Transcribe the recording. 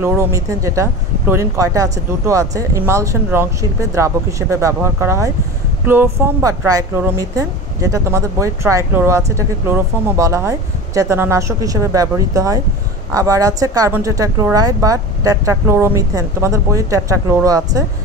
Chloromethane, যেটা chlorine কয়টা আছে? দুটো আছে। ইমালশন রং শিল্পে দ্রাবক হিসেবে ব্যবহার করা হয়। ক্লোরোফর্ম বা ট্রাইক্লোরোমিথেন, যেটা তোমাদের বইয়ে ট্রাইক্লোরো আছে, এটাকে ক্লোরোফর্মও বলা হয়, চেতনানাশক হিসেবে ব্যবহৃত হয়। আবার আছে কার্বন টেট্রাক্লোরাইড বা টেট্রাক্লোরোমিথেন, তোমাদের বইয়ে টেট্রাক্লোরো আছে।